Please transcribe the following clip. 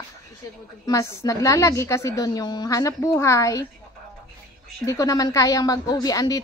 Mas naglalagi kasi doon yung hanap buhay. Di ko naman kayang mag-uwi andito.